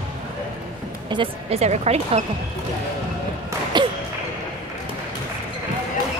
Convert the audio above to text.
Is it recording? Okay.